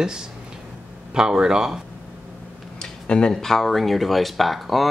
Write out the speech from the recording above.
This, power it off, and then powering your device back on.